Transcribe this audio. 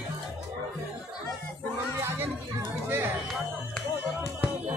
Mummy आगे निकली, पीछे है।